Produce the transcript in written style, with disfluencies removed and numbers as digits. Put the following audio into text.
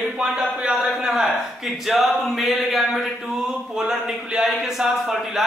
Point आपको याद रखना है कि जब male gamete two polar nuclei के साथ फर्टिलाइज।